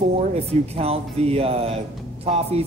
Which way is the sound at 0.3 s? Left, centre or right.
Right.